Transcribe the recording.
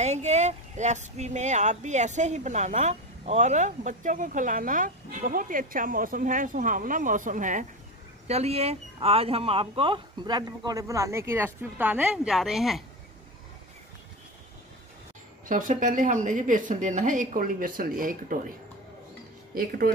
आएंगे रेसिपी में, आप भी ऐसे ही बनाना और बच्चों को खिलाना। बहुत ही अच्छा मौसम है, सुहावना मौसम है। चलिए आज हम आपको ब्रेड पकौड़े बनाने की रेसिपी बताने जा रहे हैं। सबसे पहले हमने ये बेसन लेना है, एक कौली बेसन लिया, एक कटोरी।